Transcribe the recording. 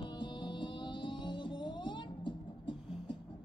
All aboard!